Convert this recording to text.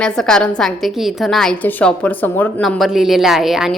याचं कारण सांगते की इथं ना आईच्या शॉपवर समोर नंबर लिहिलेला आहे आणि.